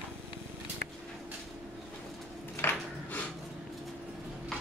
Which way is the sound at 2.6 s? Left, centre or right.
Left.